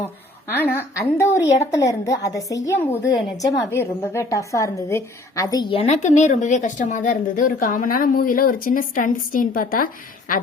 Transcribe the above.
ஆனால் அந்த ஒரு இடத்துல இருந்து அதை செய்யும் போது நிஜமாவே ரொம்பவே டஃப்பாக இருந்தது. அது எனக்குமே ரொம்பவே கஷ்டமாக தான் இருந்தது. ஒரு காமனான மூவியில் ஒரு சின்ன ஸ்டண்ட் சீன் பார்த்தா.